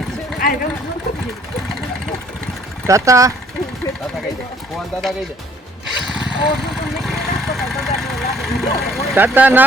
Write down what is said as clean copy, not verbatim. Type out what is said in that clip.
તાતા. તાતા કહી દે, ફોન તાતા કહી દે. તાતા ના.